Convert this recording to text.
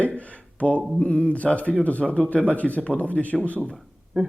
Po załatwieniu rozrodu te macice ponownie się usuwa.